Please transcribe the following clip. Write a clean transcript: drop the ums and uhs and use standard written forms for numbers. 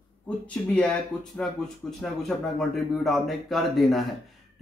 कुछ भी है, कुछ ना कुछ अपना कंट्रीब्यूट आपने कर देना है।